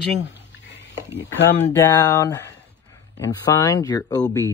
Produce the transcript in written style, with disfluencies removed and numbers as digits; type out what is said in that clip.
You come down and find your OBD.